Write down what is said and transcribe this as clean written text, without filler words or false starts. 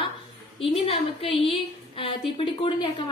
ഇനി നമുക്ക് ഈ തീപ്പെട്ടിക്കൂടിന്റെ ഒക്കെ.